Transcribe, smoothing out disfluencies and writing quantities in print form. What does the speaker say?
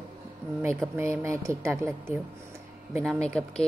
Makeup में मैं ठीक ठाक लगती हूँ, बिना मेकअप के।